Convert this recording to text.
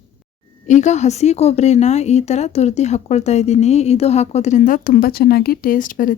ಈಗ ಹಸಿ ಕೊಬ್ಬರಿನ ಈ ಥರ ತುರಿದು ಹಾಕ್ಕೊಳ್ತಾ ಇದ್ದೀನಿ. ಇದು ಹಾಕೋದ್ರಿಂದ ತುಂಬ ಚೆನ್ನಾಗಿ ಟೇಸ್ಟ್ ಬರುತ್ತೆ.